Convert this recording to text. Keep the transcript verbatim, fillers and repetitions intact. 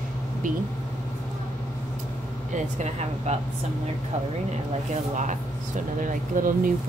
B. And it's gonna have about similar coloring. I like it a lot. So another like little newborn.